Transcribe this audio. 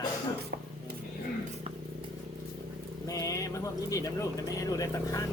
แม่มาร่วมยินดีนำลูกนะแม่ ลูกได้ตั้งคัน